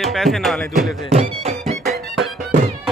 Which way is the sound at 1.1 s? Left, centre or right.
Right.